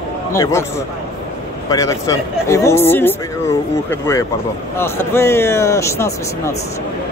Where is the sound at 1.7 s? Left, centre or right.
Centre.